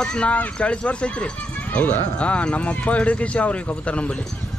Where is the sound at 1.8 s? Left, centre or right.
Left.